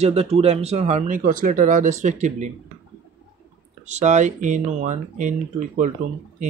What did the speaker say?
Of the two-dimensional harmonic oscillator are respectively psi n1 n2 equal to.